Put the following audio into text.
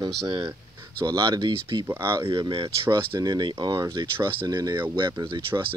I'm saying? So a lot of these people out here, man, trusting in their arms, they trusting in their weapons, they trusting.